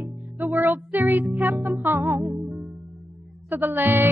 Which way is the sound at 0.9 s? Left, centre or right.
Right.